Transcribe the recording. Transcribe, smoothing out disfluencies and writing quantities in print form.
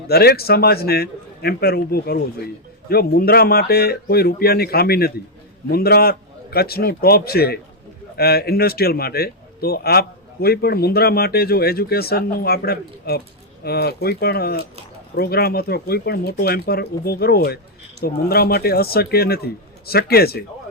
દરેક સમાજને એમ્પાયર ઊભો કરવો જોઈએ. જો મુન્દ્રા માટે કોઈ રૂપિયાની ખામી નથી. મુન્દ્રા કચ્છનું ટોપ છે ઇન્ડસ્ટ્રીયલ માટે. તો આપ કોઈ પણ મુન્દ્રા માટે જો એજ્યુકેશનનું આપણે કોઈ પણ પ્રોગ્રામ અથવા કોઈ પણ મોટો એમ્પાયર ઊભો કરવો હોય તો મુન્દ્રા માટે અશક્ય નથી, શક્ય છે.